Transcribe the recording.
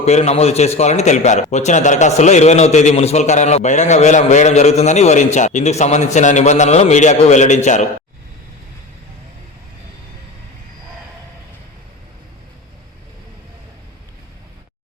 పేరు నమోదు చేసుకోవాలని తెలిపారు. వచ్చిన దరఖాస్తుల్లో 20వ తేదీ మున్సిపల్ కార్యాలయంలో బహిరంగ వేలం వేయడం జరుగుతుందని వివరించారు. ఇందుకు సంబంధించిన నిబంధనలను మీడియాకు వెల్లడించారు.